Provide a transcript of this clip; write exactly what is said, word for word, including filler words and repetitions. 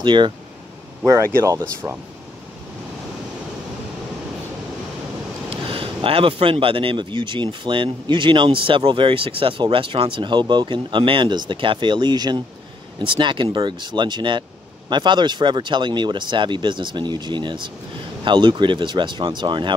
Clear where I get all this from. I have a friend by the name of Eugene Flynn. Eugene owns several very successful restaurants in Hoboken, Amanda's, the Cafe Elysian, and Snackenberg's Luncheonette. My father is forever telling me what a savvy businessman Eugene is, how lucrative his restaurants are, and how